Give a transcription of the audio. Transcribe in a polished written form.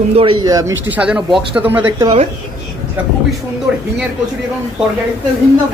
সুন্দর এই মিষ্টি সাজানো বক্সটা তোমরা দেখতে পাবে। এটা খুবই সুন্দর হিঙের কচুরি এবং তরকারিতে ভিন্ন।